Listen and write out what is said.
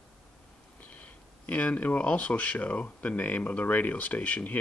And it will also show the name of the radio station here.